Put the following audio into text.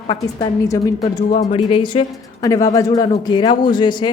પાકિસ્તાનની જમીન પર જોવા મળી રહી છે અને વાવાઝોડાનો ઘેરાવો જે છે.